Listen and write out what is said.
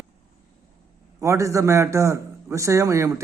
What is the matter? విషయం ఏమిటి?